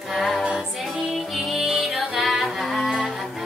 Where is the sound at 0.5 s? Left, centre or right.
Centre.